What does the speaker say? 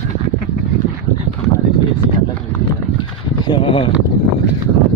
हमारी भी ऐसी हालत हुई थी। हाँ।